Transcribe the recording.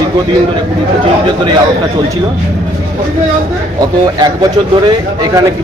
দীর্ঘদিন ধরে 20-25 বছর ধরে এই আড়তটা চলছিল। অত এক বছর ধরে এখানে।